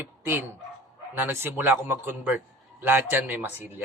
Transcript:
15 na nagsimula ako mag-convert, lahat yan may masilya.